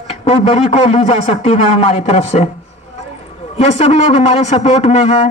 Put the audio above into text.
कोई बड़ी को ली जा सकती है हमारी तरफ से। ये सब लोग हमारे सपोर्ट में हैं।